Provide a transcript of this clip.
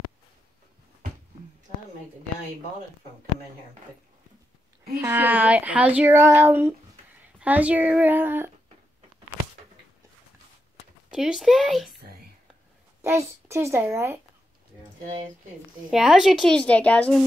That'll make the guy he bought it from come in here and pick. He should. How's your Tuesday? Let's see. That's Tuesday, right? Yeah. Today is Tuesday. Yeah, how's your Tuesday, guys? Let